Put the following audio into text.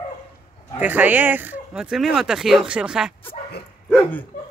תחייך, רוצים לראות את החיוך שלך.